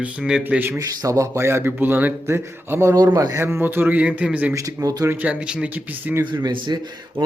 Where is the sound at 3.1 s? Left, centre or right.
Right.